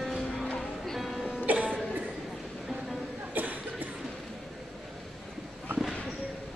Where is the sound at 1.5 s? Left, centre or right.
Right.